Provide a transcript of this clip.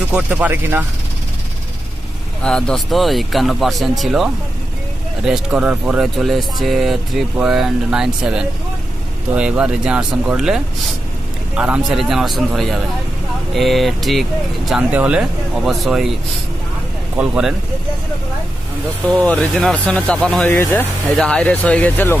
করতে পারে কিনা। দোস্ত 51% ছিল, রেস্ট করার পরে চলে এসছে 3.97। তো এবার রিজেনারেশন করলে আরামসে রিজেনারেশন ধরে যাবে। এ ট্রিক জানতে হলে অবশ্যই কল করেন। দোস্ত রিজেনারেশনে চাপানো হয়ে গেছে, এই যে হাই রেস হয়ে গেছে।